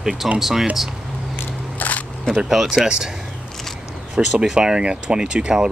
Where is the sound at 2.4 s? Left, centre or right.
Centre.